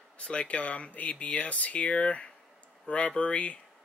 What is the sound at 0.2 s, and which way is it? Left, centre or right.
Speech, left.